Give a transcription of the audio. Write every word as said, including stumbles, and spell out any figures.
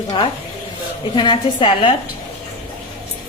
ভাত, এখানে আছে স্যালাড।